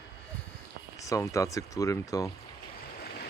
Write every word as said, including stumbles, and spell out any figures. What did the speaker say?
Są tacy, którym to